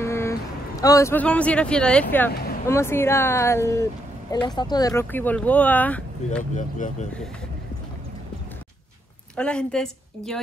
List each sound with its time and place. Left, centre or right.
0.0 s speech: centre
6.5 s speech: left
9.4 s a woman's voice: centre